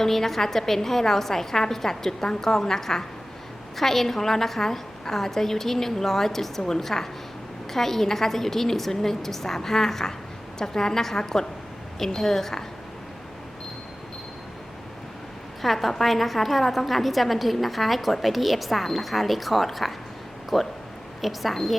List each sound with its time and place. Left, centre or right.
0.0 s a woman's voice: centre
15.6 s a woman's voice: centre